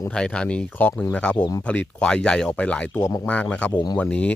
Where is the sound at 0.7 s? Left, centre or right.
Left.